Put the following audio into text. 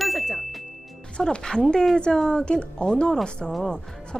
설정. 서로 반대적인 언어로서 서로.